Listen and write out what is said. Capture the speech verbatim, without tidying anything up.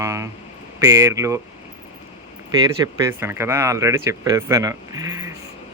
పేర్లు, పేరు చెప్పేసాను కదా, ఆల్రెడీ చెప్పేసాను.